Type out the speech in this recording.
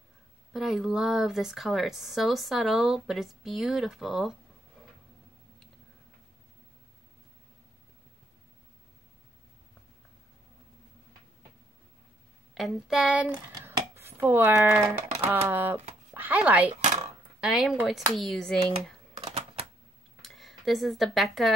But I love this color. It's so subtle, but it's beautiful. And then for highlight, I am going to be using, this is the Becca